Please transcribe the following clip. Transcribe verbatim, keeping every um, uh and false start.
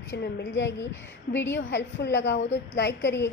में मिल जाएगी। Video helpful लगा हो तो लाइक करिए।